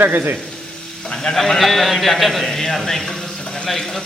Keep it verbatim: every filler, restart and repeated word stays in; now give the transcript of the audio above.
टाकायचंय. कांदा, टमाटर, मीठ टाकायचं आहे. हे आता एकत्र सगळ्यांना एकत्र.